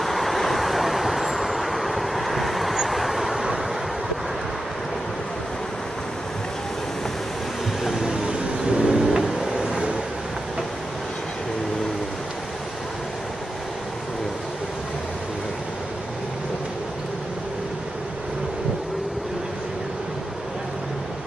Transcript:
(no speech)